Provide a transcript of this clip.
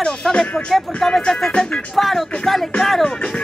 ¿Sabes por qué? Porque a veces ese disparo te sale caro.